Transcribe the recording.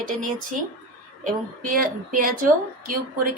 কেটে নিয়েছি এবং পেঁয়াজও কিউব করে।